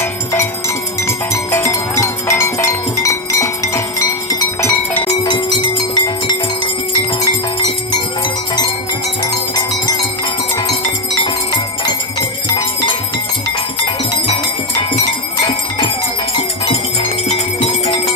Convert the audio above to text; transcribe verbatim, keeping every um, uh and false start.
(no speech)